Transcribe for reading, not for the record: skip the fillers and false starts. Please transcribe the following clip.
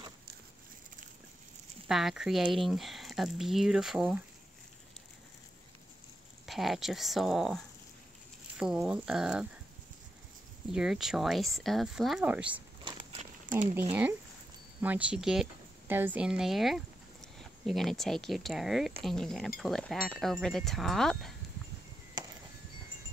by creating a beautiful patch of soil full of your choice of flowers. And then once you get those in there, you're going to take your dirt and you're going to pull it back over the top.